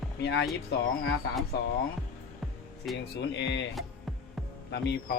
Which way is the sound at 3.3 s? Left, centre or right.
Left.